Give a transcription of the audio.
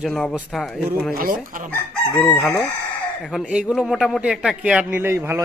জন্য অবস্থা এরকম হয়ে গেছে। গরু ভালো। এখন এইগুলো মোটামুটি একটা কেয়ার নিলেই ভালো।